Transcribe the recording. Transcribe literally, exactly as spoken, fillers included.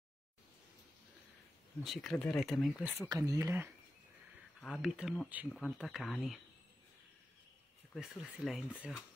Non ci crederete, ma in questo canile abitano cinquanta cani. E questo è il silenzio.